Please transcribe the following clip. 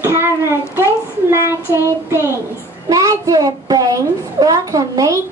Cover this magic beans. Magic beans, what can make?